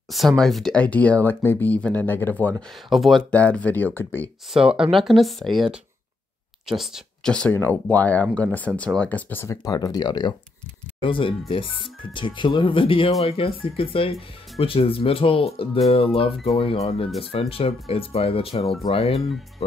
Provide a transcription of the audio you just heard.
Some idea, like maybe even a negative one, of what that video could be. So I'm not gonna say it, just so you know why I'm gonna censor like a specific part of the audio. In this particular video, I guess you could say, which is Mittl, the love going on in this friendship. It's by the channel Brian.